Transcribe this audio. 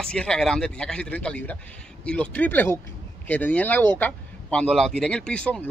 Sierra grande, tenía casi 30 libras, y los triple hook que tenía en la boca, cuando la tiré en el piso,